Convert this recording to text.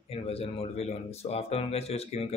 In version mode will on. So after on guys, your screen.